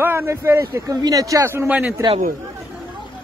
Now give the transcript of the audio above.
Doamne ferește, când vine ceasul nu mai ne întreabă.